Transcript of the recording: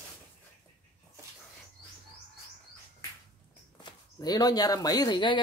Để nói nha ra Mỹ thì cái.